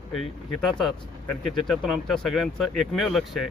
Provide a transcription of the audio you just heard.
हिताचाच, कारण की ज्याच्यातून आमच्या सगळ्यांचं एकमेव लक्ष आहे.